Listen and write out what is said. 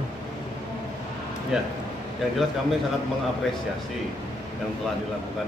Ya, yang jelas kami sangat mengapresiasi yang telah dilakukan.